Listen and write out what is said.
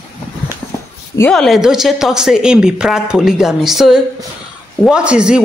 Yul Edochie talk say im be proud polygamy. So what is he?